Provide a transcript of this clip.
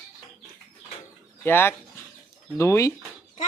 এক, দুই।